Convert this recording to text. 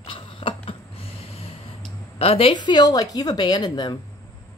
They feel like you've abandoned them.